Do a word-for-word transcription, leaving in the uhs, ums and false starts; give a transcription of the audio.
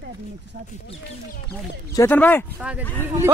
Chetan भाई।